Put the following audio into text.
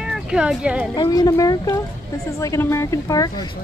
America again. Are we in America? This is like an American park.